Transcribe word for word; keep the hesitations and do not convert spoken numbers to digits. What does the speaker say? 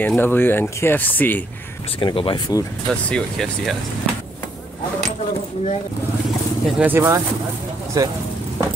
A and W and K F C. I'm just gonna go buy food. Let's see what K F C has. Okay, terima kasih bang. Terima kasih.